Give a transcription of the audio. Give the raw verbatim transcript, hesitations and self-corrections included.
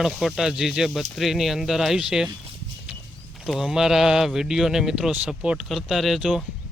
ખોટા જીજે બત્રીની અંદર આવી છે. તો અમારા વિડીયોને મિત્રો સપોર્ટ કરતા રહેજો.